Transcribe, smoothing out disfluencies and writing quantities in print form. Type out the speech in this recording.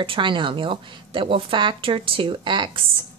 Trinomial that will factor to x